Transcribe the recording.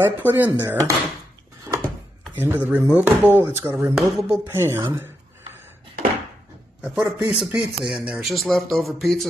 I put in there, into the removable, it's got a removable pan. I put a piece of pizza in there. It's just leftover pizza.